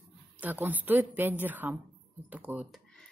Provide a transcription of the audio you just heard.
Так, он стоит 5 дирхам. Вот такой вот.